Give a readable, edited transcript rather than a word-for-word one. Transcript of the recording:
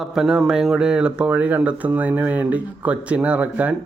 അപ്പനും അമ്മയും കൂടി എളുപ്പവഴി കണ്ടെത്തുന്നതിന് വേണ്ടി കൊച്ചിനെ ഇറക്കാൻ.